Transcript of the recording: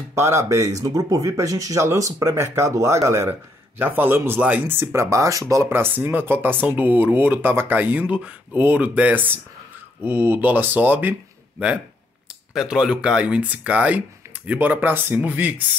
Parabéns. No grupo VIP a gente já lança o pré-mercado lá, galera. Já falamos lá, índice para baixo, dólar para cima, cotação do ouro. O ouro estava caindo, o ouro desce, o dólar sobe, né? Petróleo cai, o índice cai. E bora para cima. O VIX.